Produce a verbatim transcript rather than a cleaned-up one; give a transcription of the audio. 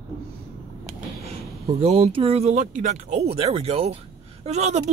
We're going through the Lucky Duck. Oh, there we go. There's all the blue.